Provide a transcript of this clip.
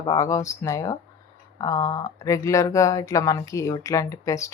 బాగా వస్తున్నాయో. రెగ్యులర్గా ఇట్లా మనకి ఇట్లాంటి పెస్ట్.